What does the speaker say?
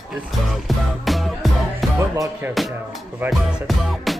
What law care of town provides such.